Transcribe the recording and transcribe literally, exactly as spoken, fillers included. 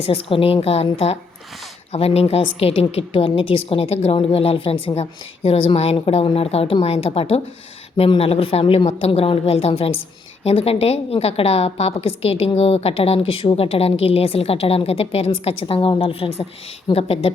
చేసేసుకొని ఇంకా అంతా అవన్నీ ఇంకా స్కేటింగ్ కిట్టు అన్నీ తీసుకొని అయితే గ్రౌండ్కి వెళ్ళాలి ఫ్రెండ్స్. ఇంకా ఈరోజు మా ఆయన కూడా ఉన్నాడు కాబట్టి మా ఆయనతో పాటు మేము నలుగురు ఫ్యామిలీ మొత్తం గ్రౌండ్కి వెళ్తాం ఫ్రెండ్స్. ఎందుకంటే ఇంకా అక్కడ పాపకి స్కేటింగ్ కట్టడానికి, షూ కట్టడానికి, లేసులు కట్టడానికి అయితే పేరెంట్స్ ఖచ్చితంగా ఉండాలి ఫ్రెండ్స్. ఇంకా పెద్ద.